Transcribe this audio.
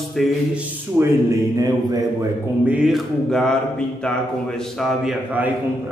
Ustedes suelen, né? O verbo é comer, jugar, pintar, conversar, viajar e comprar.